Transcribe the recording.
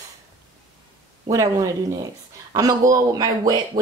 What I want to do next. I'm going to go in with my wet,